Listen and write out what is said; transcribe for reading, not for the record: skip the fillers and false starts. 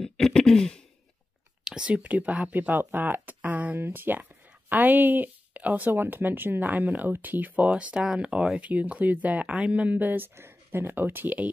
Super duper happy about that. And yeah, I also want to mention that I'm an OT4 stan, or if you include their I members, then an OT8